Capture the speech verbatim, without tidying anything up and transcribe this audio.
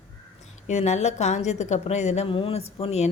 இது நல்லா காஞ்சதுக்கப்புறம் இதில் மூணு ஸ்பூன் எண்ணெய்.